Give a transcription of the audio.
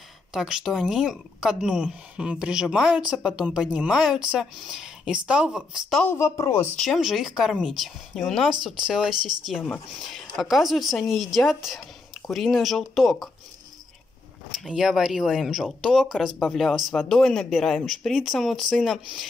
Так что они ко дну прижимаются, потом поднимаются. И встал вопрос, чем же их кормить. И у нас тут целая система. Оказывается, они едят куриный желток. Я варила им желток, разбавляла с водой, набираем шприцем от сына.